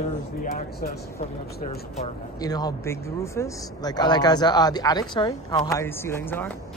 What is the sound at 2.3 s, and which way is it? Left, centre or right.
Speech, centre.